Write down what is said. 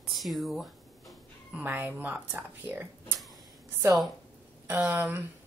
To my mop top here. So,